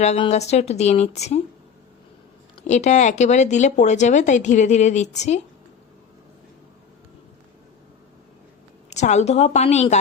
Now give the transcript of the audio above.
Dragon গাছটা একটু দিয়ে নিচ্ছি। এটা একেবারে দিলে পড়ে যাবে, তাই ধীরে ধীরে দিচ্ছি। চাল ধোয়া পানি।